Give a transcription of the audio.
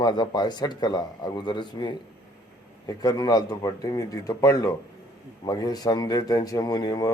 माझा पाय सटकला. अगोदरच मी हे करून आलतो पट्टी, मी तिथं पडलो. मग हे समजे त्यांचे मुनी.